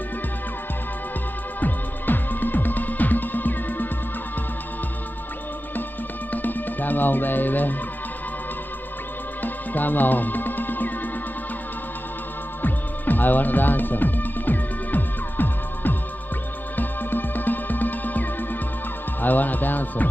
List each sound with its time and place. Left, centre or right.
1.6 s music: left
6.3 s music: left
9.4 s music: left
12.6 s music: left